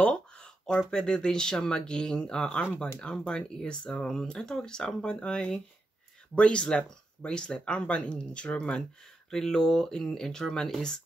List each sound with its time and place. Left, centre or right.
0.0 s speech: left
4.0 s speech: centre